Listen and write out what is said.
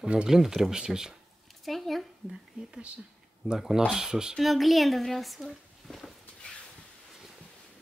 În oglindă trebuie să te uiți. Stai, ia. Da, e așa. Da, cu nasul sus. În oglindă vreau să văd.